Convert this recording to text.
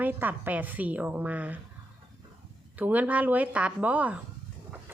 ไม่ตัด84ออกมา ถุงเงินพารวยตัดบ่